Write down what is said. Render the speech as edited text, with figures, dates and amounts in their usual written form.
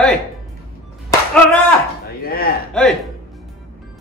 はい。おら。いいね。はい。